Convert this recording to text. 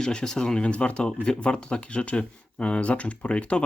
Zbliża się sezon, więc warto takie rzeczy zacząć projektować.